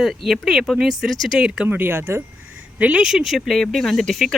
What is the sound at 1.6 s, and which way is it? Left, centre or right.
Speech, right.